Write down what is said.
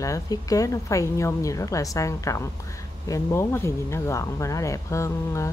Là thiết kế nó phay nhôm nhìn rất là sang trọng. Gen 4 thì nhìn nó gọn và nó đẹp hơn.